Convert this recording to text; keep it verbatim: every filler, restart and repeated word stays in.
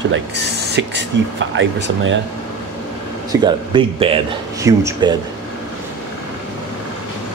Like sixty-five or something like that. So you got a big bed, huge bed.